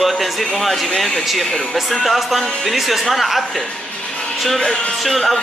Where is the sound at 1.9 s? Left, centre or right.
Centre.